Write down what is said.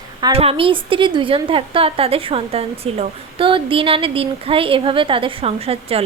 আর স্বামী স্ত্রী দুজন থাকতো আর তাদের সন্তান ছিল। তো দিন আনে দিন খাই, এভাবে তাদের সংসার চলে।